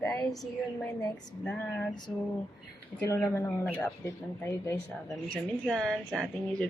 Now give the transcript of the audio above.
Guys, see you in my next vlog. So, ito lang naman ang nag-update lang tayo guys sa minsan-minsan sa ating YouTube.